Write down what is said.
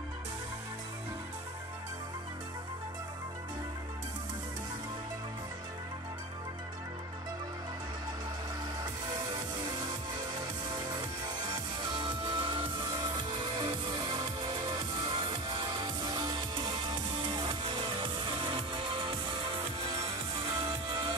(no speech)